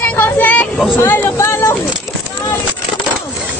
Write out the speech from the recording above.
José. José. Palo, palo.